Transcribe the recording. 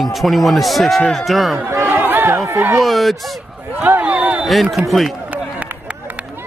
21-6. Here's Durham going for Woods. Incomplete.